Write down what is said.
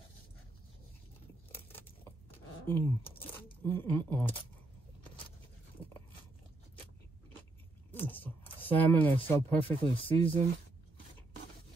Salmon is so perfectly seasoned.